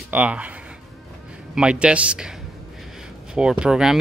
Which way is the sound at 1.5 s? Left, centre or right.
Centre.